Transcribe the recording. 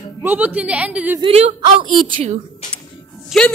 Roblox in the end of the video, I'll eat you. Give